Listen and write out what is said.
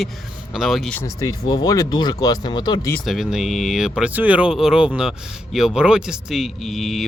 Аналогічно стоїть в Ловолі, дуже класний мотор, дійсно він і працює ровно, і оборотистий, і